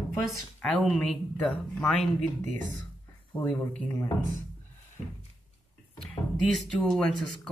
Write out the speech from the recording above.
First, I will make the mine with this fully working lens. These two lenses